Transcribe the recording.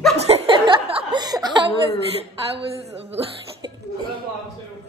I was vlogging.